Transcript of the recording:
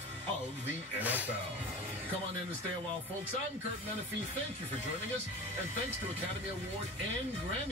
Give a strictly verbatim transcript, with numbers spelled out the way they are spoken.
Of the N F L. Come on in and stay a while, folks. I'm Curt Menefee. Thank you for joining us, and thanks to Academy Award and Grammy.